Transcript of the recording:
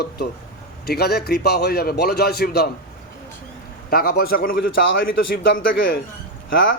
ঠিক আছে, কৃপা হয়ে যাবে। বলো জয় শিবধাম। টাকা পয়সা কোনো কিছু চাওয়া হয়নি তো শিবধাম থেকে? হ্যাঁ।